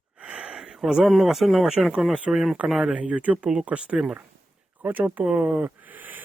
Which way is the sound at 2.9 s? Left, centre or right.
Right.